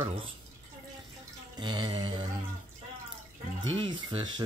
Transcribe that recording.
Turtles. And these fishes.